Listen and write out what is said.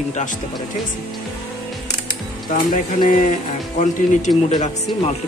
আসতে পারে, ঠিক আছে। তো আমরা এখানে কন্টিনিউটি মোডে রাখছি, মাল্টি।